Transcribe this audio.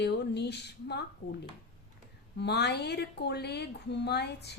নিষ্মা কোলে, মায়ের কোলে ঘুমায়।